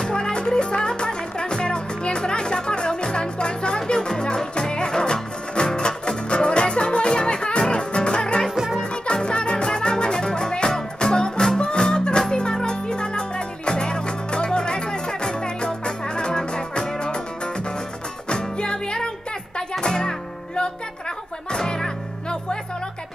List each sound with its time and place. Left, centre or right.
0.0 s music: left
18.3 s music: left